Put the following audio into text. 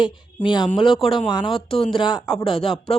మీ అమ్మలో కూడా మానవత్వం ఉందిరా. అప్పుడు అది అప్పుడప్పుడు.